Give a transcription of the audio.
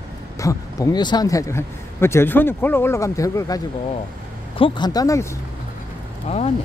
봉래산 해가지고 뭐 제주는 골로 올라가면 될 걸 가지고 그거 간단하게 아니.